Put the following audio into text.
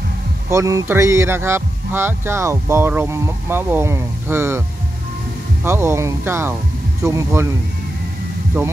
พลตรีนะครับ พระเจ้าบรมวงศ์เธอ พระองค์เจ้าชุมพล สม